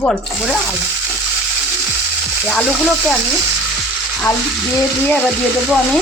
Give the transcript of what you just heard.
অল্প করে আলু। এই আলুগুলোকে আমি আলু দিয়ে দিয়ে এবার দিয়ে দেবো আমি।